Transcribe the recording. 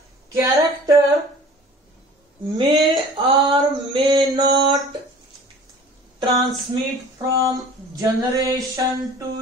Character may or may not transmit from generation to.